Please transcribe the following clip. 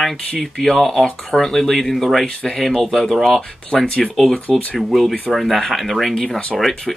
and QPR are currently leading the race for him, although there are plenty of other clubs who will be throwing their hat in the ring. Even I saw Ipswich